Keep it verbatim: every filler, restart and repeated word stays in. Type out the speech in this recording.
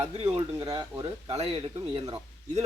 Agri ஓல்டுங்கிற ஒரு களை எடுக்கும் இயந்திரம். இதில்.